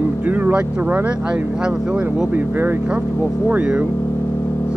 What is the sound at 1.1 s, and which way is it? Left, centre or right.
Speech, centre.